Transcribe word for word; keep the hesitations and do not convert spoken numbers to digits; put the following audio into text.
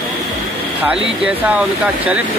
खाली जैसा उनका चरित्र।